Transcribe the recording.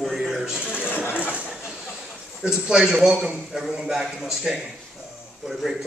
4 years. It's a pleasure to welcome everyone back to Muskingum. What a great